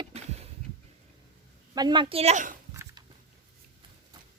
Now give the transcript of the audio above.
Manmakilaw.